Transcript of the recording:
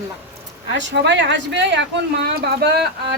আর সবাই আসবে এখন, মা বাবা আর।